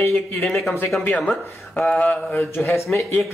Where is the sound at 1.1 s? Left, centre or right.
Left.